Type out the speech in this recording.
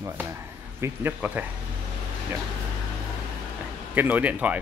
Gọi là VIP nhất có thể. Yeah. Kết nối điện thoại.